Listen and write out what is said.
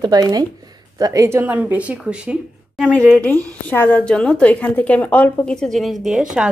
পারি নাই, তো এই জন্য আমি বেশি খুশি। আমি রেডি সাজার জন্য। তো এখান থেকে আমি অল্প কিছু জিনিস দিয়ে।